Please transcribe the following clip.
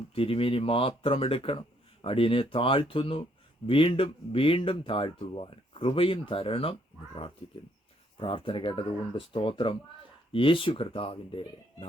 തിരുമേനി മാത്രം എടുക്കണം. അടിയനെ താഴ്ത്തുന്നു, വീണ്ടും വീണ്ടും താഴ്ത്തുവാൻ കൃപയും തരണം എന്ന് പ്രാർത്ഥിക്കുന്നു. പ്രാർത്ഥന കേട്ടതുകൊണ്ട് സ്തോത്രം. യേശു കർത്താവിന്റെ.